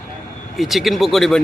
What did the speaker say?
ఈ చికెన్ పకోడీ బండి.